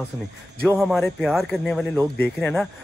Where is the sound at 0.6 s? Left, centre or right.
Centre.